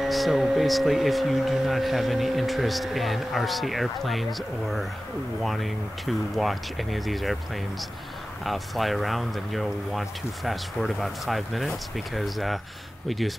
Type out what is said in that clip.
So basically, if you do not have any interest in RC airplanes or wanting to watch any of these airplanes fly around, then you'll want to fast forward about 5 minutes because we do